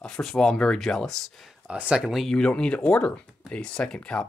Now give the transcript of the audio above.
First of all, I'm very jealous. Secondly, you don't need to order a second copy.